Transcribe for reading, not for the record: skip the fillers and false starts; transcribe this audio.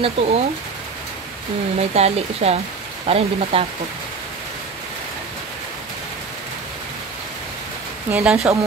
Na to, oh. May tali siya para hindi matakot. Ngayon lang siya.